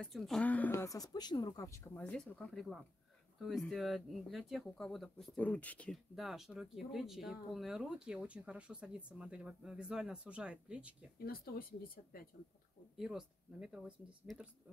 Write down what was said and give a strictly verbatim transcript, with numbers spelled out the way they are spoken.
Костюмчик А. со спущенным рукавчиком, а здесь рукав реглан. То есть для тех, у кого, допустим, ручки, да, широкие плечи Грудь, да. и полные руки, очень хорошо садится модель, визуально сужает плечики. И на сто восемьдесят пять он подходит. И рост на метр восемьдесят, метр.